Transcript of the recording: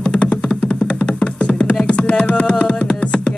To the next level in this.